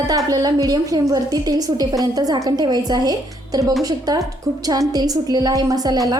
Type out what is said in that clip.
आता आपल्याला मीडियम फ्लेमवरती तेल सुटेपर्यंत झाकण ठेवायचं आहे. तर बघू शकता, खूप छान तेल सुटलेलं आहे मसाल्याला.